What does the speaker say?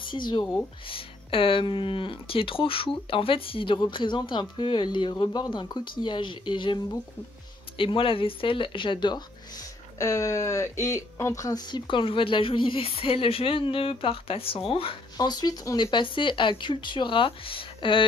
6 €. Qui est trop chou. En fait, il représente un peu les rebords d'un coquillage et j'aime beaucoup. Et moi, la vaisselle, j'adore. Et en principe, quand je vois de la jolie vaisselle, je ne pars pas sans. Ensuite, on est passé à Cultura.